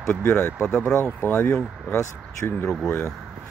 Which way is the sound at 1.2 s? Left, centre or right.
Left.